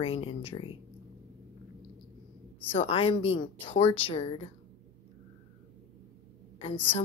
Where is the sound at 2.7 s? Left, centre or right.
Left.